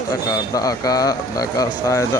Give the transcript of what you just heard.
Dhaka Dhaka Dhaka Sayeda.